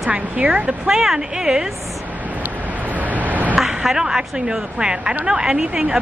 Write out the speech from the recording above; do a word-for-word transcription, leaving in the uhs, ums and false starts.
Time here. The plan is, I don't actually know the plan. I don't know anything.